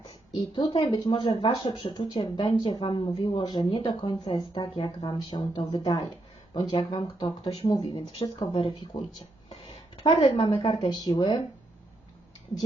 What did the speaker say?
I tutaj być może Wasze przeczucie będzie Wam mówiło, że nie do końca jest tak, jak Wam się to wydaje, bądź jak Wam to ktoś mówi, więc wszystko weryfikujcie. W czwartek mamy kartę siły.